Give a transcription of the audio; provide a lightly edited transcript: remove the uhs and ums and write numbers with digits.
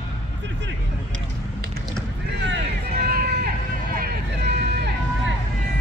Sini, sini.